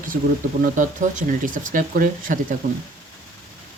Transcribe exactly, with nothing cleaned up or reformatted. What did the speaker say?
কিছু গুরুত্বপূর্ণ তথ্য। চ্যানেলটি সাবস্ক্রাইব করে সাথে থাকুন।